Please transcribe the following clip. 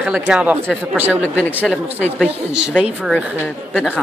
Eigenlijk, ja, wacht even. Persoonlijk ben ik zelf nog steeds een beetje een zweverig. Ben er gaan.